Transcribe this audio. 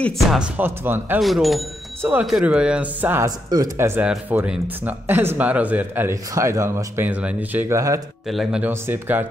260 euró, szóval körülbelül olyan 105 000 forint. Na, ez már azért elég fájdalmas pénzmennyiség lehet. Tényleg nagyon szép kártya.